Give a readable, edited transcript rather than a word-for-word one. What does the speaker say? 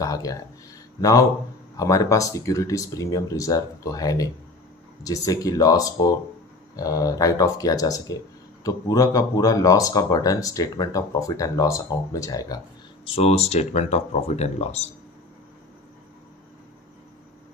कहा गया है। नाउ हमारे पास securities premium reserve तो है नहीं जिससे कि लॉस को राइट ऑफ किया जा सके, तो पूरा का पूरा लॉस का burden statement of profit and loss account में जाएगा। So statement of profit and loss.